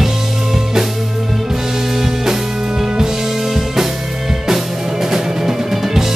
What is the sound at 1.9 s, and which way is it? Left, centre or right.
Music, centre.